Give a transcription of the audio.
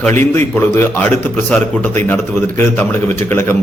கழிந்து இப்பொழுது அடுத்த பிரசார கூட்டத்தை நடத்துவதற்கு தமிழக வெற்றிக் கழகம்